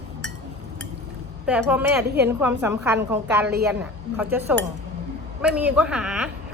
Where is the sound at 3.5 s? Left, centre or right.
Right.